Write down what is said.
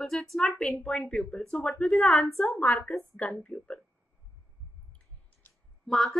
So it's not pinpoint pupil. So what will be the answer? Marcus Gunn pupil. Marcus